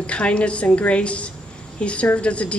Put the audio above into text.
Kindness and grace. He served as a